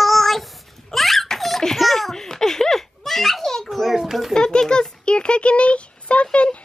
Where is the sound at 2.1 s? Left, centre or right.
Centre.